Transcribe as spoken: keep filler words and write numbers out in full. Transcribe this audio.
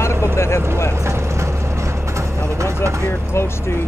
Lot of them that have left. Now the ones up here close to